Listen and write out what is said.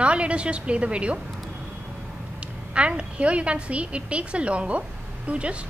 Now let us just play the video, and here you can see it takes a longer to just